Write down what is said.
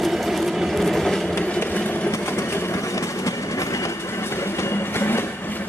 (no speech)